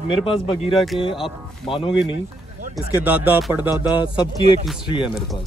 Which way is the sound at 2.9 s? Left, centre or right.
Centre.